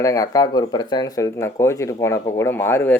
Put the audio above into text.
எங்கள் அக்காவுக்கு ஒரு பிரச்சனைன்னு சொல்லிட்டு நான் கோச்சிட்டு போனப்போ கூட மாறு.